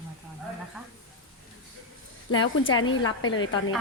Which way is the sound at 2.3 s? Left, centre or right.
Left.